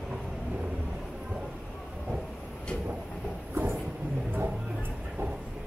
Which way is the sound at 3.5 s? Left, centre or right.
Right.